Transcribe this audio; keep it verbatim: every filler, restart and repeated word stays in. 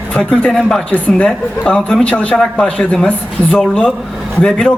Fakültenin bahçesinde anatomi çalışarak başladığımız zorlu ve bir o